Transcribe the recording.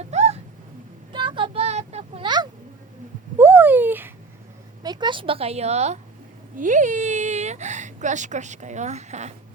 To? Kakabata ko lang. Uy! May crush ba kayo? Yee! Crush, crush kayo, ha?